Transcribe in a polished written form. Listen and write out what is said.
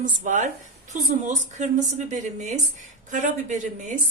Var. Tuzumuz, kırmızı biberimiz, karabiberimiz.